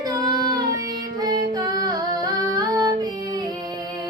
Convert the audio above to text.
ঠেকাবে।